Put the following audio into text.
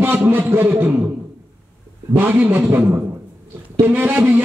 बात मत करो, तुम बागी मत बनो। तो मेरा भी।